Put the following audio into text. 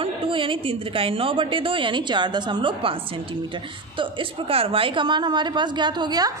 2 यानी 3 त्रिकाई 9/2 यानी 4.5 सेंटीमीटर। तो इस प्रकार y का मान हमारे पास ज्ञात हो गया।